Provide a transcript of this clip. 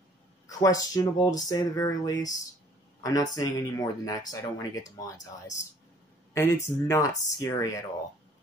Questionable, to say the very least. I'm not saying any more than that because I don't want to get demonetized. And it's not scary at all.